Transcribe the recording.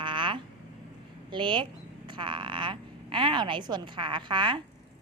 Leg ขา อ้าว ไหนส่วนขาคะ?